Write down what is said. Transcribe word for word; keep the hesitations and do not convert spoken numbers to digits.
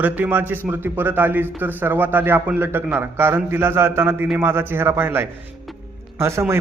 प्रतिमाची स्मृती परत आलीच तर सर्वात आधी आपण लटकणार, कारण तिला जाळताना तिने माझा चेहरा पाहिलाय, असं.